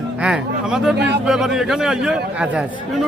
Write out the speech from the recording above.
হ্যাঁ। আমাদের 20 ব্যাপারী এখানে আইয়ে। আচ্ছা আচ্ছা। কিন্তু।